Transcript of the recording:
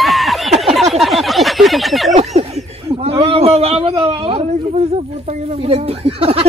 Hawakan mo, hawakan mo, hawakan mo. Malay ko pa sa putang ina mo.